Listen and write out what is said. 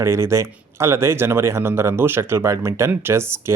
ನಡೆಯಲಿದೆ. ಅಲ್ಲದೆ ಜನವರಿ 11ರಂದು shuttle badminton, chess.